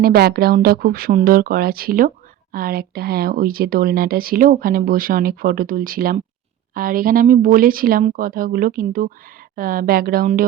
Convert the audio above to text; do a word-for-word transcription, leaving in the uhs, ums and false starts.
মানে ব্যাকগ্রাউন্ডটা খুব সুন্দর করা ছিল। আর একটা হ্যাঁ ওই যে দোলনাটা ছিল, ওখানে বসে অনেক ফটো তুলছিলাম। আর এখানে আমি বলেছিলাম কথাগুলো, কিন্তু ব্যাকগ্রাউন্ডে।